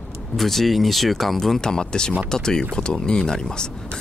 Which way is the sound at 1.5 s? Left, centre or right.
Centre.